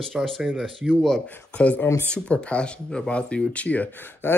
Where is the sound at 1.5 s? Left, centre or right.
Left.